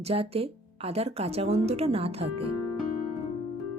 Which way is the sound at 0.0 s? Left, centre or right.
Centre.